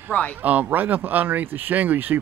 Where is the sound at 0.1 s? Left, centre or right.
Left.